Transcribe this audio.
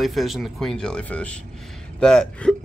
Jellyfish and the queen jellyfish that